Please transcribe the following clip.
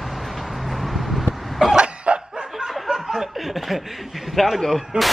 Time to go.